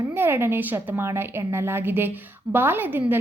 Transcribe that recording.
12ನೇ ಶತಮಾನ ಎನ್ನಲಾಗಿದೆ. ಬಾಲ್ಯದಿಂದಲೂ.